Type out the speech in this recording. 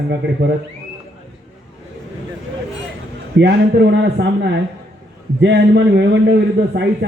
संघाकडे परत. यानंतर होणारा सामना आहे जय हनुमान वेळवंड विरुद्ध साई.